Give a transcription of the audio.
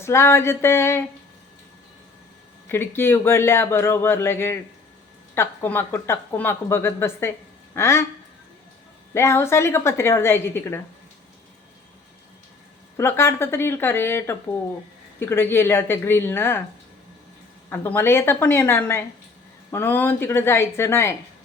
कसला आवाज येतोय? खिडकी उघडल्याबरोबर लगेच टक्को माकू टक्को माकू बघत बसते. हां, लय हौस आली का पत्र्यावर जायची तिकडं? तुला काढता तरी येईल का रे टप्पू तिकडं गेल्यावर त्या ग्रिलनं? आणि तुम्हाला येता पण येणार नाही, म्हणून तिकडं जायचं नाही.